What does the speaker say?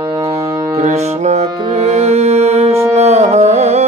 Krishna Krishna.